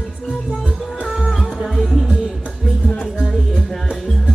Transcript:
เชื่อใจได้ ใจพี่ไม่เคยให้ใคร